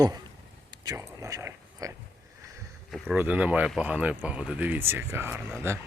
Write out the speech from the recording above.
Ну, чого, на жаль, хай. У природи немає поганої погоди. Дивіться, яка гарна, да?